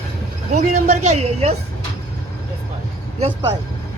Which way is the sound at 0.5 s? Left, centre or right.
Right.